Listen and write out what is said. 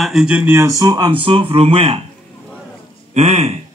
Engineer so and so from where?